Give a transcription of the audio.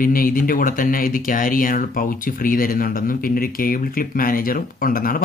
പിന്നെ ഇതിന്റെ കൂടെ തന്നെ ഇത് ക്യാരി ചെയ്യാനുള്ള പൗച്ച് ഫ്രീ തരുന്നുണ്ടെന്നും പിന്നെ ഒരു കേബിൾ ക്ലിപ്പ് മാനേജറും ഉണ്ടെന്നാണ്.